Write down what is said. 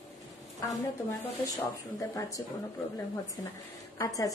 আমরা তোমার কথা সব শুনতে পাচ্ছি, কোনো প্রবলেম হচ্ছে না। আচ্ছা।